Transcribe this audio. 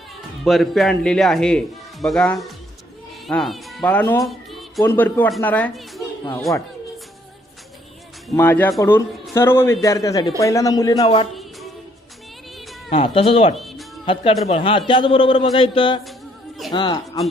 बर्फी आणलेली आहे बघा. हां बाळानो, कोण बर्फी वाटणार आहे? हां, वाट. माझ्याकडून सर्व विद्यार्थ्यासाठी. पहिल्यांदा मुलींना वाट. हां, तसंच वाट. हात काढ रे बाळा. हां, त्याचबरोबर बघा इथं. हां.